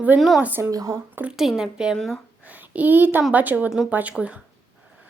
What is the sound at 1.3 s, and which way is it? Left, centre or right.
Speech, centre.